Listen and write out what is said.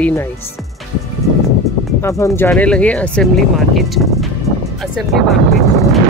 Nice. अब हम जाने लगे assembly market. Assembly market.